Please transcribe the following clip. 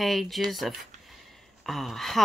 Pages of